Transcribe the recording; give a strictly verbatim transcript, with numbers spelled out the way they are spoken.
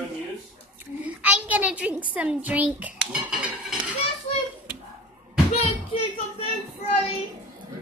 I'm gonna drink some drink. Big Chica, Big Freddy.